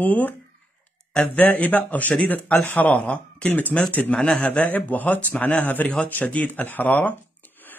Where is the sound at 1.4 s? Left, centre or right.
Left.